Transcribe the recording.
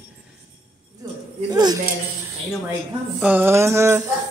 It doesn't matter. Ain't nobody coming. Uh-huh.